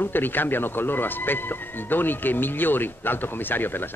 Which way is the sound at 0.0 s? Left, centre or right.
Left.